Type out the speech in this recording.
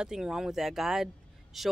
Nothing wrong with that. God